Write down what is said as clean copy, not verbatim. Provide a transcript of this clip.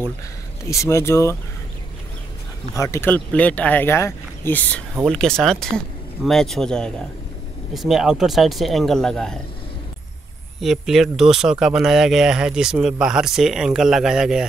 Whole. तो इसमें जो वर्टिकल प्लेट आएगा इस होल के साथ मैच हो जाएगा। इसमें आउटर साइड से एंगल लगा है। ये प्लेट 200 का बनाया गया है जिसमें बाहर से एंगल लगाया गया।